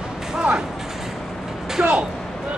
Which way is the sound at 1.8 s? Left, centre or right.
Right.